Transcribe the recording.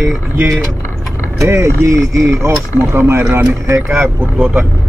DJI Osmo-kameraa, niin ei käy kun tuota.